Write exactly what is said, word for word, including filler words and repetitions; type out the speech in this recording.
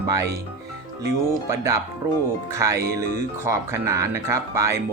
ใบ ริ้วประดับรูปไข่หรือขอบขนานนะครับปลาย